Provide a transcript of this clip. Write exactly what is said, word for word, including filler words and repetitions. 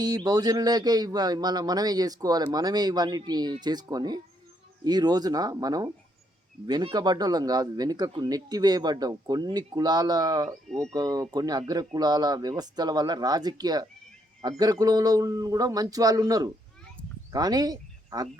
ఈ బహుజనులకే ఇవ మన మనమే చేసుకోవాలి. మనమే ఇవన్నిటి చేసుకొని ఈ రోజున మనం వెనుకబడ్డోళ్ళం కాదు, వెనుకకు నెట్టివేయబడ్డాం. కొన్ని కులాల ఒక కొన్ని అగ్ర కులాల వ్యవస్థల వల్ల రాజకీయ అగ్ర కులంలో కూడా మంచి వాళ్ళు ఉన్నారు, కానీ అగ్ర.